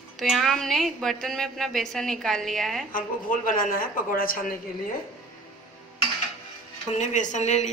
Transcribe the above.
तो यहाँ हमने एक बर्तन में अपना बेसन निकाल लिया है। हमको घोल बनाना है पकौड़ा छानने के लिए। हमने बेसन ले लिया।